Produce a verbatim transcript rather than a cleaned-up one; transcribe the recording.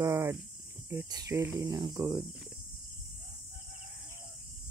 God, it's really not good.